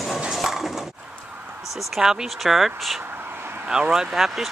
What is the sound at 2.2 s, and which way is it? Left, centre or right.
Speech, centre.